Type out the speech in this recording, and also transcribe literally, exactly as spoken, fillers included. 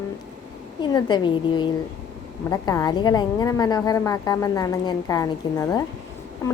ഇന്നത്തെ വീഡിയോയിൽ നമ്മുടെ കാലുകൾ എങ്ങനെ മനോഹരമാക്കാമെന്നാണ് ഞാൻ കാണിക്കുന്നത്.